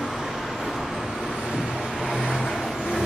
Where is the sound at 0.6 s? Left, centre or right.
Centre.